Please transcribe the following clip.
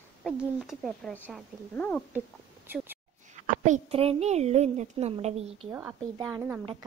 അപ്പോൾ guilt paper വെച്ച് അതിൽ നിന്ന് ഒട്ടിച്ചു. അപ്പോൾ ഇത്ര തന്നെ ഉള്ളൂ ഇന്നത്തെ നമ്മുടെ വീഡിയോ. അപ്പോൾ ഇതാണ് നമ്മുടെ.